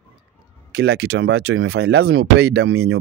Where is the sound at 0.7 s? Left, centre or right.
Right.